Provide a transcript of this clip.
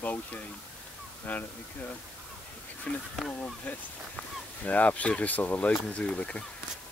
Bootje heen. Maar ik vind het wel best. Ja, op zich is dat wel leuk natuurlijk, hè.